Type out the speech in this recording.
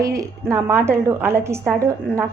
నా మాటలను ఆలకిస్తాడు.